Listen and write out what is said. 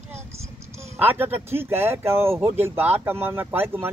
रख सकते हो। अच्छा तो ठीक है, तो हो जाई बात। मैं कहे के।